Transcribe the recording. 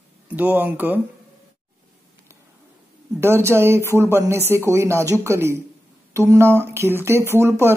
2 अंक। डर जाए फूल बनने से कोई नाजुक कली, तुम ना खिलते फूल पर।